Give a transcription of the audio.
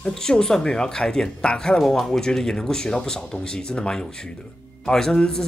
那就算没有要开店，打开来玩玩，我觉得也能够学到不少东西，真的蛮有趣的。好，以上是这次。